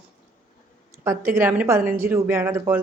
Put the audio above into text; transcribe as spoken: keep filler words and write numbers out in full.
പത്ത് ഗ്രാമിന് പതിനഞ്ച് രൂപയാണ്. അതുപോലെ.